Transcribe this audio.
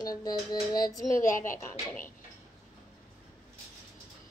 Let's move that back onto me.